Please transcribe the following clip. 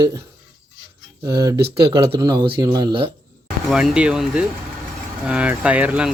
டிஸ்கை கலத்தணும்னு அவசியம்லாம் இல்லை. வண்டியை வந்து டயர்லாம்.